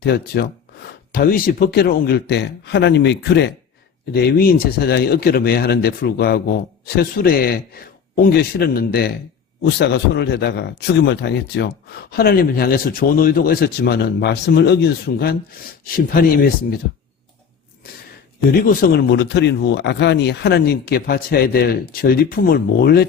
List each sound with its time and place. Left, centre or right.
0.0 s a man's voice: left
18.7 s a man's voice: left